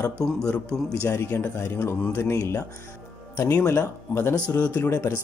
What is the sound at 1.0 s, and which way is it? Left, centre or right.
Speech, left.